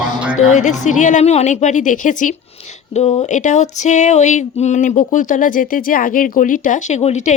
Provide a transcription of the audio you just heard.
তো এদের সিরিয়াল আমি অনেকবারই দেখেছি। তো এটা হচ্ছে ওই মানে বকুলতলা যেতে যে আগের গলিটা, সে গলিটা।